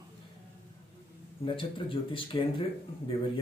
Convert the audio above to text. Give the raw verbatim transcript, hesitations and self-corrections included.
नक्षत्र ज्योतिष केंद्र देवरिया।